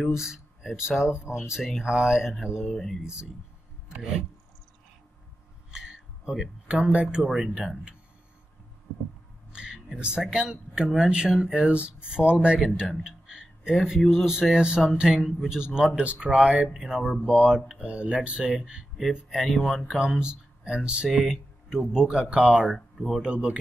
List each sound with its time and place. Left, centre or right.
0.1 s speech: centre
2.7 s speech: centre
3.0 s speech: centre
5.7 s a sound: centre
6.7 s speech: centre
7.2 s speech: centre
9.5 s music: centre
10.2 s speech: centre
16.7 s speech: centre
20.0 s speech: centre
21.1 s speech: centre
22.8 s speech: centre
23.2 s speech: centre